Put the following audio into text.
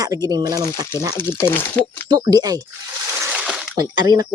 Ra gining mananom ta kina gid tay magpupo di ay. Pag ari na ko.